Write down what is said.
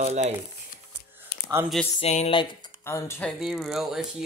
Like, I'm just saying, like, I'm trying to be real with you.